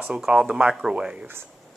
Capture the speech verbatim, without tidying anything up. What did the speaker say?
Also called the microwaves.